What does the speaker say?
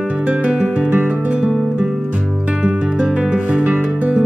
(no speech)